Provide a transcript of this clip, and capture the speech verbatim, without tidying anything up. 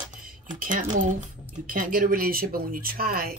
You can't move. You can't get a relationship. But when you try,